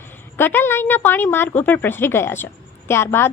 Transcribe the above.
ગટર લાઇનના પાણી માર્ગ ઉપર પ્રસરી ગયા છે. ત્યારબાદ.